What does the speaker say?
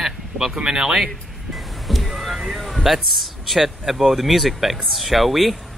Welcome in LA. Let's chat about the music packs, shall we?